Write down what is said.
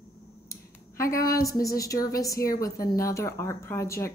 Hi guys, Mrs. Jervis here with another art project.